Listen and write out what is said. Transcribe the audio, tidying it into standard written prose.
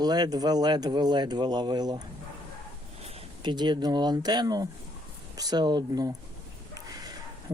Ледве-ледве-ледве ловило. Під'єднував антенну, все одно.